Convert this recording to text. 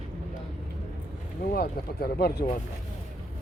No ładna patera, bardzo ładna.